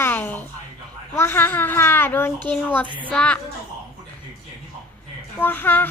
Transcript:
ว้าฮ่าฮ่าฮ่าโดนกินหมดซะ ว้าฮ่า